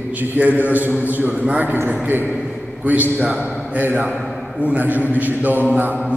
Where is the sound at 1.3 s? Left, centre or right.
Right.